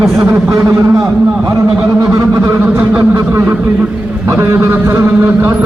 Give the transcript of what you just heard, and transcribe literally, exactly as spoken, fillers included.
Civil code എന്ന ഭരണഘടന വിരുദ്ധതയുടെ ചട്ടം കെട്ടി മതേതര ചലനങ്ങൾ.